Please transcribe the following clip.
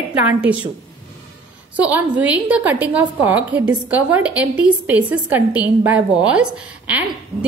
Plant tissue. So on viewing the cutting of cork, he discovered empty spaces contained by walls, and